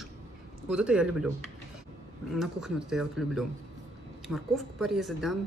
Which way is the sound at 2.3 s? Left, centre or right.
Centre.